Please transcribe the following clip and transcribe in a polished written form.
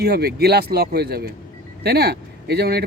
হবে? Glass lock হয়ে যাবে, তাই না? এই যেমন এটা।